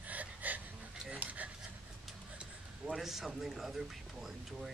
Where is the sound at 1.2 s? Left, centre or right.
Right.